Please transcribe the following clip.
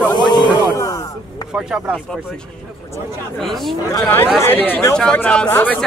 Pode ir embora. Forte abraço, parceiro. Forte abraço, Ele te deu um forte abraço.